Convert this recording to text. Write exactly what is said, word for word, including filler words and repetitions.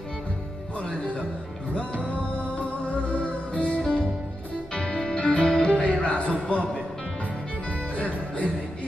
What is the rush? Plane ride so bumpy.